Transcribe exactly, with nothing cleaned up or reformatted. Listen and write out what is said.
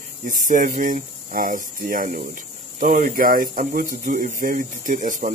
is serving as the anode. Don't worry guys, I'm going to do a very detailed explanation.